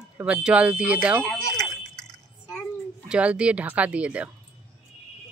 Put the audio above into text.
এবার জল দিয়ে দাও, জল দিয়ে ঢাকা দিয়ে দাও।